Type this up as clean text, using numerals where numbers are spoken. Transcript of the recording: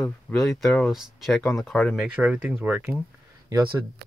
A really thorough check on the car to make sure everything's working. You also